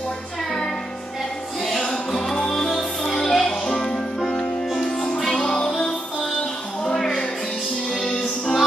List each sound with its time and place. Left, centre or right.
1.8 s music: left
6.9 s music: centre